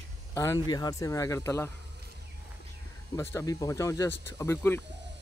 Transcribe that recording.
आनंद विहार से मैं अगरतला बस अभी पहुंचा हूं जस्ट, और बिल्कुल।